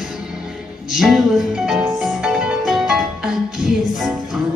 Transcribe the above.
Jewels, a kiss on.